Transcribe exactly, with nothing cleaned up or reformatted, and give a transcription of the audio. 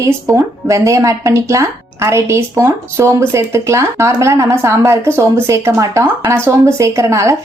Teaspoon வெந்தயம் add பண்ணிக்கலாம். அரை டீஸ்பூன் சோம்பு சேர்த்துக்கலாம். நார்மலா நம்ம சாம்பாருக்கு சோம்பு சேர்க்க மாட்டோம். ஆனா சோம்பு சேர்க்கறனால.